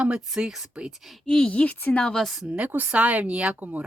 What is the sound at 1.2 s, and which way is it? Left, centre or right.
Speech, centre.